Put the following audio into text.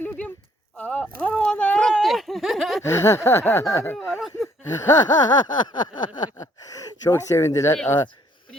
Любим Гарона. I love you, Гарона. Çok sevindiler.